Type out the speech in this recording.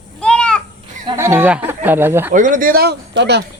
যা, টাটা, যা। ওইগুলো দিয়ে দাও, টাটা।